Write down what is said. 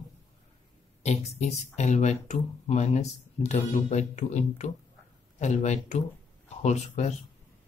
X is L by 2 minus W by 2 into L by 2 whole square.